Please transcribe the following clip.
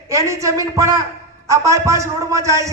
એની જમીન પણ આ બાયપાસ રોડમાં જાય છે.